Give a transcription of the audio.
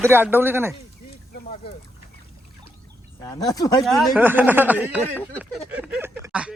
तरी अडवले का नाही? त्यांनाच माहिती नाही.